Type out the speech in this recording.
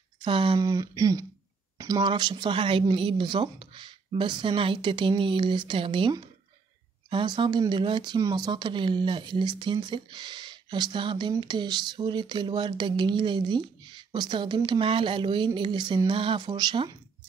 معرفش بصراحة العيب من إيه بالظبط، بس أنا عيدت تاني الاستخدام. هستخدم دلوقتي مساطر الستنسل. استخدمت صورة الوردة الجميلة دي، واستخدمت معاها الألوان اللي سنها فرشة.